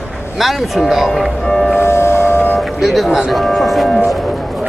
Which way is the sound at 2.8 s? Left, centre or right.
Centre.